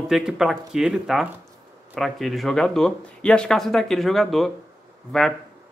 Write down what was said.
Ter que para aquele, tá? Para aquele jogador. E as cartas daquele jogador vai